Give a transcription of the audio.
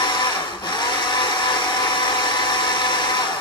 (no speech)